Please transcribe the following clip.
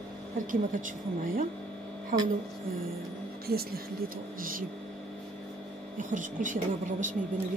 بحال كيما كتشوفوا معايا، حاولوا القياس اللي خليته الجيب يخرج كلشي على برا باش ما يبان.